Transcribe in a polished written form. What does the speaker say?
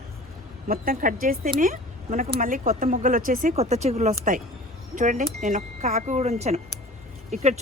మొత్తం కట్ చేస్తేనే మనకు మళ్ళీ కొత్త మొగ్గలు వచ్చేసి కొత్త చిగురులు వస్తాయి. చూడండి, నేను ఒక్క ఆకు కూడా ఉంచను ఇక్కడ.